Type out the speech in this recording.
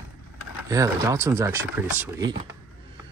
Yeah, the Datsun's actually pretty sweet.